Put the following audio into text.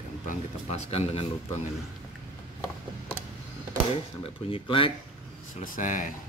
Gampang, kita paskan dengan lubang ini. Oke, sampai bunyi klek, selesai.